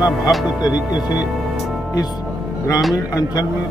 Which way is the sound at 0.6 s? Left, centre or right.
Left.